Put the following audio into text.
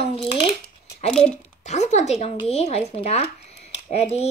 경기, 아, 네, 다섯 번째 경기 가겠습니다. Ready.